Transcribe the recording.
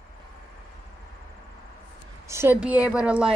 Should be able to